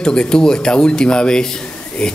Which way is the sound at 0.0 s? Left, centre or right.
Centre.